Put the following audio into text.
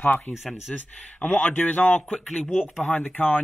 Parking sensors. And what I'll do is I'll quickly walk behind the car.